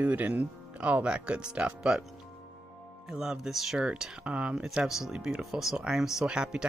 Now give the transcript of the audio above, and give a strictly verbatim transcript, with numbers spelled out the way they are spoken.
And all that good stuff. But I love this shirt. Um, it's absolutely beautiful. So I am so happy to